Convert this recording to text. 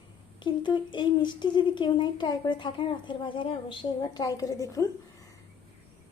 কিন্তু এই মিষ্টি যদি কেউ নাই ট্রাই করে থাকেন রথের বাজারে, অবশ্যই একবার ট্রাই করে দেখুন।